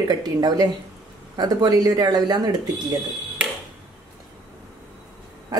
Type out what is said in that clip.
കട്ടി ഉണ്ടാവും അല്ലേ, അതുപോലെ ഒരു അളവിലാണ് എടുത്തിട്ടുള്ളത്.